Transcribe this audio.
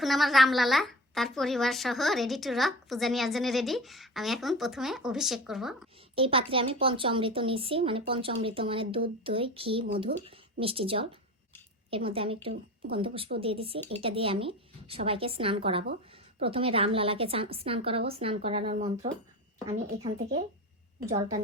এখন আমার রামলালা তার পরিবার সহ ready to rock, পূজা নেওয়ার জন্য রেডি। আমি এখন প্রথমে অভিষেক করব। এই পাত্রে আমি পঞ্চামৃত নিয়েছি, মানে পঞ্চামৃত মানে দুধ, দই, ঘি, মধু, মিষ্টি জল। এর মধ্যে আমি একটু গন্ধপুষ্প দিয়ে দিছি। এটা দিয়ে আমি সবাইকে স্নান করাবো। প্রথমে রামলালাকে স্নান করাবো। স্নান করানোর মন্ত্র, আমি এখান থেকে জলটা।